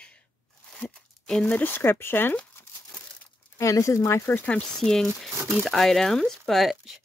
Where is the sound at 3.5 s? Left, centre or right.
Left.